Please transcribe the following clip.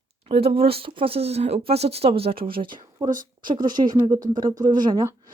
To po prostu kwas octowy zaczął wrzeć. Po prostu przekroczyliśmy jego temperaturę wrzenia.